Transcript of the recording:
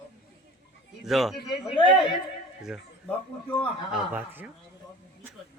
જો જો. બાપુ જો. આ ભાગ છે.